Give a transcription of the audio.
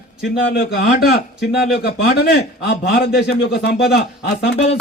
చిన్నారుల యొక్క ఆట, చిన్నారుల యొక్క పాటనే ఆ భారతదేశం యొక్క సంపద. ఆ సంపద.